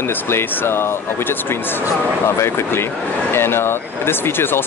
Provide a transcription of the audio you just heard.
Displays widget screens very quickly, and this feature is also